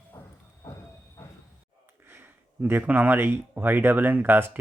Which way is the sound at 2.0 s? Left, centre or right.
Right.